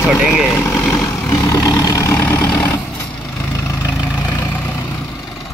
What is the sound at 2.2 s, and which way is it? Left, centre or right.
Vehicle, left.